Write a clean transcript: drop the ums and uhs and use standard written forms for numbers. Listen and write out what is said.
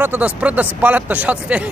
Да спрат да си палят тъшаците.